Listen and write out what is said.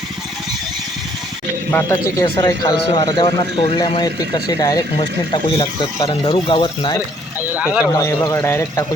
भाताची केसराई खालसून अर्ध्यावरनं तोडल्यामुळे ती कशी डायरेक्ट मशनीत टाकूची लागतात, कारण धरू गावत नाही. त्याच्यामुळे हे बघा, डायरेक्ट टाकू.